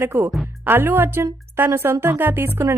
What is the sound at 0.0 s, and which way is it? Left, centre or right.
A woman's voice, right.